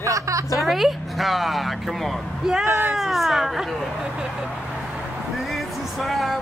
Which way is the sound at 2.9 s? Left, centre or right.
Centre.